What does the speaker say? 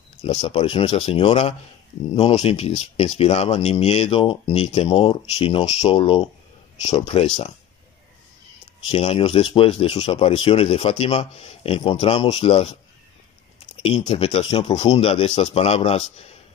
Las apariciones de la Señora no nos inspiraban ni miedo ni temor, sino solo sorpresa. 100 años después de sus apariciones de Fátima, encontramos la interpretación profunda de estas palabras.